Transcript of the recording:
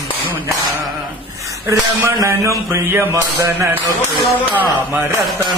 ഞാൻ. രമണനും പ്രിയമദനനൊത്ത് ആ മരത്തണ.